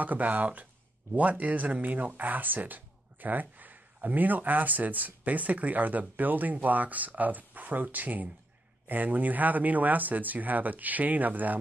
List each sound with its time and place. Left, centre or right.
0.0 s speech: right